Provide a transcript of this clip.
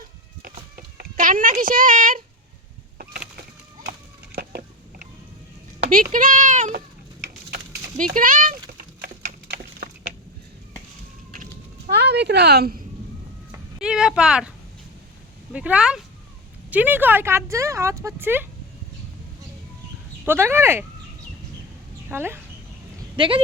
কান্না কিসের? বিক্রম, বিক্রম, হ্যাঁ বিক্রম, কি ব্যাপার বিক্রম? চিনি কয় কাজ আওয়াজ পাচ্ছি তোদের ঘরে? তাহলে দেখেছি।